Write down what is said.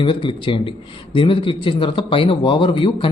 మీద క్లిక్ చేయండి. దీని మీద క్లిక్ చేసిన తర్వాత పైన ఓవర్ వ్యూ.